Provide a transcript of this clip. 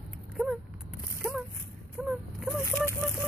Come on. Come on. Come on. Come on. Come on. Come on. Come on.